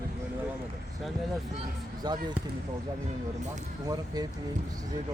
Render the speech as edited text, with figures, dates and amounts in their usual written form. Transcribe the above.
Böyle devam eder. Sen neler söyleyeceksin? Güzel bir etkinlik olacağına inanıyorum ben. Umarım fair play'in üst düzeyde.